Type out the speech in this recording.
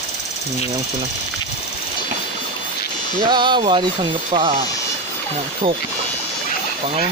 Niangkuna. Ia wari kanggipa na·tok. Bang·a.